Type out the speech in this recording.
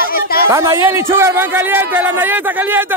La Nayeli y Sugar van caliente, la Nayeli está caliente.